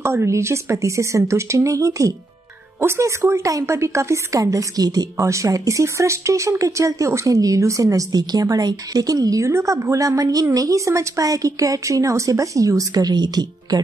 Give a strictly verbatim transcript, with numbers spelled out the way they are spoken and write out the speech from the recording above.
और रिलीजियस पति से संतुष्ट नहीं थी। उसने स्कूल टाइम पर भी काफी स्कैंडल्स किए थे और शायद इसी फ्रस्ट्रेशन के चलते उसने लीलू से नजदीकियां बढ़ाई। लेकिन लीलू का भोला मन ये नहीं समझ पाया कि कैटरीना उसे बस यूज कर रही थी।